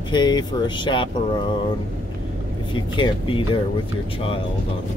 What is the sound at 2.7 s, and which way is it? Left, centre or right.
Speech, left.